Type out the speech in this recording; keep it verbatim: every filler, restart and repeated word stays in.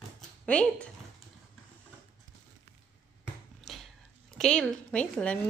Wait. Kale, wait, let me.